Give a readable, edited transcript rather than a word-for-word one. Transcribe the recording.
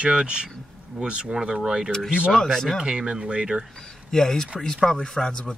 Judge was one of the writers. He was. I bet he came in later. Yeah, he's probably friends with